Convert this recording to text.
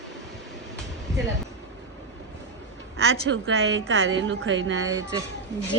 આ છોકરાએ કારેલું ખાઈને આવ્યો છે.